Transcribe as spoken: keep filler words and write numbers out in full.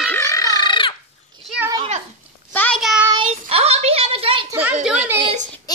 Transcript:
Here, hold it up. Bye, guys. I hope you have a great time doing Wait, wait, wait, this.